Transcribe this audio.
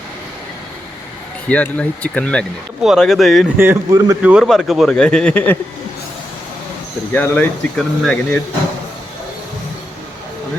हे आलेलं आहे चिकन मॅग्नेट. पोरागत आहे, पूर्ण प्युअर बारकं पोरग आहे. तर हे आलेलं आहे चिकन मॅग्नेट.